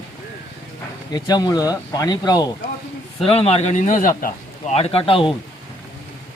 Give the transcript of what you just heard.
याच्यामुळं पाणी प्रवाह सरळ मार्गाने न जाता तो आडकाटा होऊन.